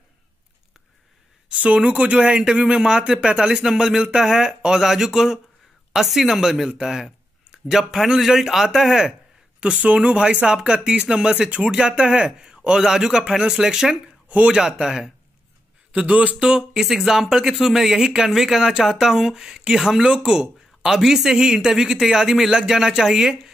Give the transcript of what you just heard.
सोनू को जो है इंटरव्यू में मात्र 45 नंबर मिलता है और राजू को 80 नंबर मिलता है। जब फाइनल रिजल्ट आता है तो सोनू भाई साहब का 30 नंबर से छूट जाता है और राजू का फाइनल सिलेक्शन हो जाता है। तो दोस्तों, इस एग्जाम्पल के थ्रू मैं यही कन्वे करना चाहता हूं कि हम लोग को अभी से ही इंटरव्यू की तैयारी में लग जाना चाहिए।